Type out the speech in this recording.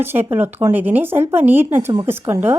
ಶೇಪಲ್ಲಿ ಒತ್ಕೊಂಡಿದ್ದೀನಿ. ಸ್ವಲ್ಪ ನೀರನ್ನ ಚಿಮುಕಿಸ್ಕೊಂಡು.